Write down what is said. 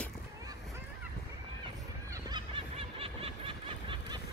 (no speech)